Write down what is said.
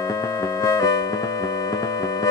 (no speech)